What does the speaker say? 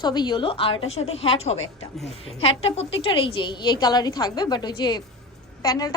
হবে ইয়েলো, আর এটার সাথে হ্যাট হবে একটা। হ্যাটটা প্রত্যেকটার এই যে এই কালারই থাকবে, বাট ওই যে প্যানেলটা।